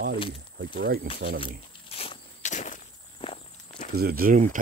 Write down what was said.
Body, like right in front of me. Because it zoomed.